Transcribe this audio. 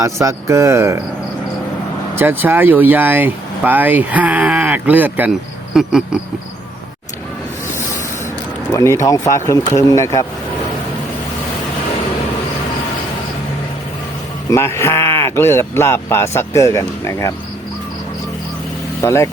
ซักเกอร์ จะช้าอยู่ใหญ่ไปหากเลือดกัน วันนี้ท้องฟ้าครึมๆนะครับ มาหากเลือดล่าป่าซักเกอร์กันนะครับ ตอนแรก